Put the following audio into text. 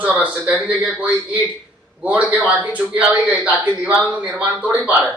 ચોરસ છે, તેની જગ્યાએ કોઈ ઈંટ ગોળ કે વાંકી ચૂકી આવી ગઈ તો આખી દિવાલનું નિર્માણ તોડી પાડે.